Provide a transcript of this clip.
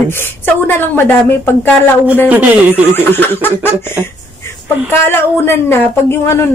Sa una lang madami, pagkalaunan na, pag yung ano.